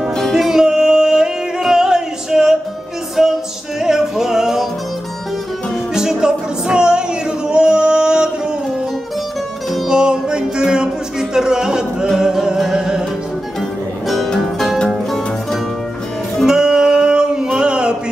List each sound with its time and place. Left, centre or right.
0.3 s music: centre
3.2 s a capella: centre
3.8 s music: centre
5.9 s music: centre
9.8 s music: centre
13.6 s music: centre
16.4 s music: centre